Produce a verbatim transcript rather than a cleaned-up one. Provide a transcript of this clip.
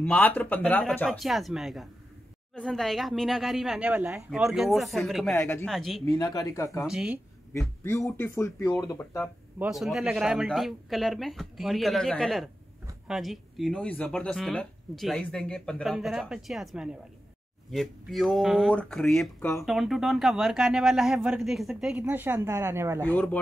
मात्र पंद्रह पचास पचास में आएगा। पसंद आएगा, मीनाकारी में आने वाला है और सिल्क में आएगा जी। हाँ जी, मीनाकारी का काम जी, with beautiful pure दुपट्टा, बहुत सुंदर लग रहा है मल्टी कलर में। और ये लीजिए कलर, हाँ जी, तीनों ही जबरदस्त कलर। प्राइस देंगे पंद्रह पंद्रह पचास में आने वाले। ये प्योर क्रेप का tone to tone का वर्क आने वाला है। वर्क देख सकते हैं कितना शानदार आने वाला है। प्योर।